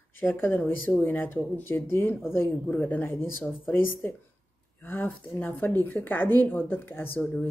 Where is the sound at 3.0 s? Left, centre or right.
Left.